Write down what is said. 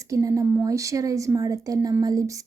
ಸ್ಕಿನ್ನನ್ನು moisturise ಮಾಡುತ್ತೆ, ನಮ್ಮ lips.